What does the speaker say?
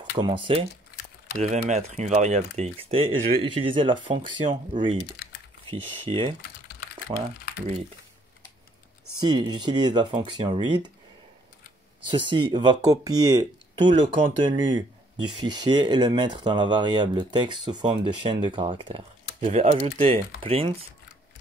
Pour commencer, je vais mettre une variable txt et je vais utiliser la fonction read. Fichier.read. Si j'utilise la fonction read, ceci va copier tout le contenu du fichier et le mettre dans la variable texte sous forme de chaîne de caractères. Je vais ajouter print.